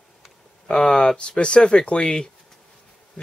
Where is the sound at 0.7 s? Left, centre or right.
Centre.